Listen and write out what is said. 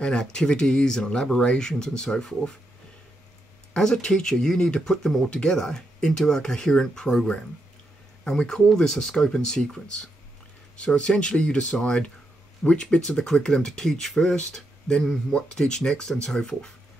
And activities and elaborations and so forth. As a teacher, you need to put them all together into a coherent program. And we call this a scope and sequence. So essentially you decide which bits of the curriculum to teach first, then what to teach next, and so forth.